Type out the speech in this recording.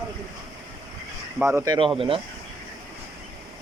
12-13 হবে না?